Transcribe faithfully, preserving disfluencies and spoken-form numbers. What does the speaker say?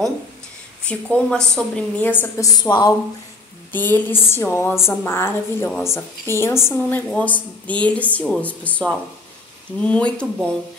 Ficou uma sobremesa, pessoal, deliciosa, maravilhosa. Pensa num negócio delicioso, pessoal. Muito bom.